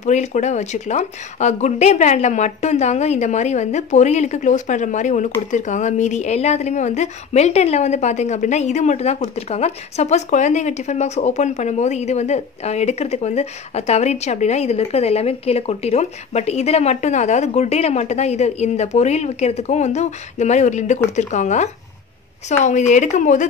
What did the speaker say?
பொரியல் கூட வச்சுக்கலாம். குட் டே பிராண்டில் மட்டும்தாங்க இந்த மாதிரி வந்து பொரியலுக்கு க்ளோஸ் பண்ணுற மாதிரி ஒன்று கொடுத்துருக்காங்க. மீதி எல்லாத்துலேயுமே வந்து மில்டனில் வந்து பார்த்தீங்க அப்படின்னா இது மட்டும் தான் கொடுத்துருக்காங்க. சப்போஸ் குழந்தைங்க tiffin box open பண்ணும்போது இது வந்து எடுக்கிறதுக்கு வந்து தவறிடுச்சு அப்படின்னா இதில் இருக்கிறது எல்லாமே கீழே கொட்டிடும். பட் இதில் மட்டும்தான், அதாவது குட் டேல மட்டும்தான் இது இந்த பொரியல் வைக்கிறதுக்கும் வந்து இந்த மாதிரி ஒரு லிட்டு கொடுத்துருக்காங்க. ஸோ அவங்க இதை எடுக்கும்போது